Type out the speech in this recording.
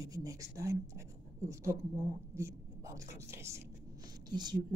Maybe next time I will talk more deep about cross-dressing. Kiss you.